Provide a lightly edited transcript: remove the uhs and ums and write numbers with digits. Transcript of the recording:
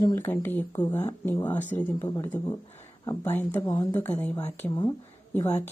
కంటే ఎక్కువగా నీవు ఆశీర్వదింపబడదువు. అబ్బా, ఎంత బాగుందో కదా ఈ వాక్యము. ఈ వాక్యం.